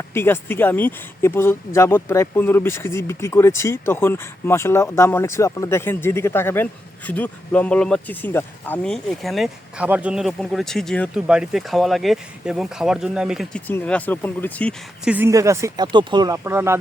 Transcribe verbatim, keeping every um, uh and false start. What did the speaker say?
আটটি গাছ থেকে আমি এ পর্যন্ত যাবৎ প্রায় পনেরো বিশ কেজি বিক্রি করেছি। তখন মাসাল্লাহ দাম অনেক ছিল। আপনারা দেখেন, যেদিকে তাকাবেন শুধু লম্বা লম্বা চিচিঙ্গা। আমি এখানে খাবার জন্য রোপণ করেছি, যেহেতু বাড়িতে খাওয়া লাগে এবং খাওয়ার জন্য আমি এখানে চিচিঙ্গা গাছ রোপণ করেছি। চিচিঙ্গা গাছে এত ফলন আপনারা না।